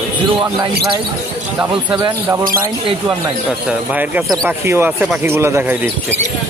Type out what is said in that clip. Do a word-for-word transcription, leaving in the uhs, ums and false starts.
Zero one nine five double seven double nine eight one nine. আচ্ছা, ভাইয়ের কাছে পাখিও আছে, পাখিগুলো দেখাই দিচ্ছে।